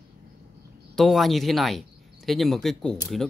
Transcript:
To như thế này. Thế nhưng mà cây củ thì nó.